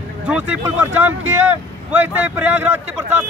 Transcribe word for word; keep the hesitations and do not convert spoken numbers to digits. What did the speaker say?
झूसी पुल पर जाम किए, वैसे ही प्रयागराज के प्रशासन।